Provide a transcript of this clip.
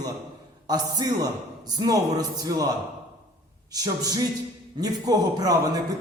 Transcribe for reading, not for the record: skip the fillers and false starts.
А сила знову розцвіла. Щоб жить, ні в кого права не питала.